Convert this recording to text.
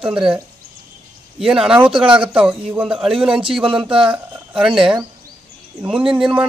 ಅಂತಂದರೆ ಏನು ಅನಾಹುತಗಳಾಗುತ್ತಾವೆ, ಈಗ ಒಂದು ಅಳಿವಿನ ಅಂಚಿಗೆ ಬಂದಂಥ ಅರಣ್ಯ ಮುಂದಿನ ದಿನಮಾನ.